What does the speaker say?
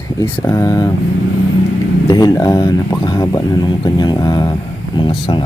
Is dahil napakahaba na nung kanyang mga sanga.